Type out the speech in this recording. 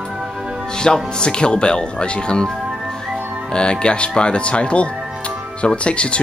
She's out to kill Bill, as you can guess by the title. So it takes her to